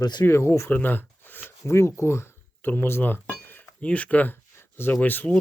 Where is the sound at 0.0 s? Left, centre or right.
Left.